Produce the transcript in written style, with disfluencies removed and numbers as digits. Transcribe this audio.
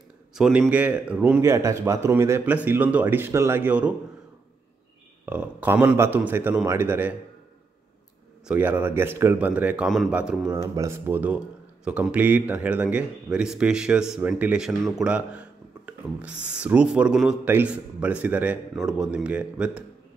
So ನಿಮಗೆ ರೂಮ್ಗೆ attach bathroom ಇದೆ. ಪ್ಲಸ್ ಇಲ್ಲೊಂದು ಅಡಿಷ್ನಲ್ ಆಗಿ ಅವರು ಕಾಮನ್ ಬಾತ್ರೂಮ್ ಸಹಿತನೂ ಮಾಡಿದ್ದಾರೆ. ಸೊ ಯಾರು ಗೆಸ್ಟ್ಗಳು ಬಂದರೆ ಕಾಮನ್ ಬಾತ್ರೂಮ್ನ ಬಳಸ್ಬೋದು. ಸೊ ಕಂಪ್ಲೀಟ್ ನಾನು ಹೇಳ್ದಂಗೆ ವೆರಿ ಸ್ಪೇಷಿಯಸ್, ವೆಂಟಿಲೇಷನ್ನು ಕೂಡ ರೂಫ್ವರೆಗೂ ಟೈಲ್ಸ್ ಬಳಸಿದ್ದಾರೆ, ನೋಡ್ಬೋದು ನಿಮಗೆ ವಿತ್.